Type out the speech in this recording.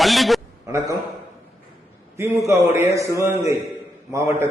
வணக்கம். திமுகவுடைய சிவகங்கை மாவட்ட